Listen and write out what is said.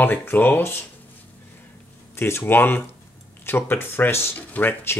Garlic cloves, this one chopped fresh red chili.